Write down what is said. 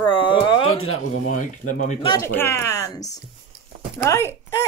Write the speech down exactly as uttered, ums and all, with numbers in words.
Oh, don't do that with a mic. Let Mummy put it on Magic for you. Hands. Right?